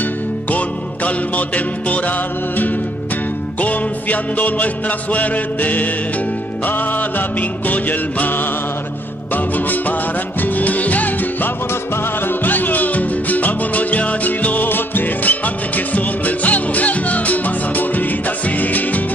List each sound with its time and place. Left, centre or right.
0.5 s music: left